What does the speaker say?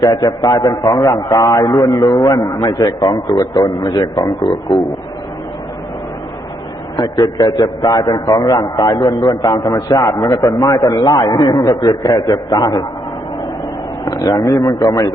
แก่เจ็บตายเป็นของร่างกายล้วนๆไม่ใช่ของตัวตนไม่ใช่ของตัวกู ให้เกิดแก่เจ็บตายเป็นของร่างกายล้วนๆตามธรรมชาติเหมือนกับต้นไม้ต้นไม้นี่มันก็เกิดแก่เจ็บตาย อย่างนี้มันก็ไม่